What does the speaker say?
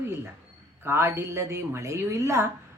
ಇಲ್ಲ, ಕಾಡಿಲ್ಲದೆ ಮಳೆಯೂ ಇಲ್ಲ.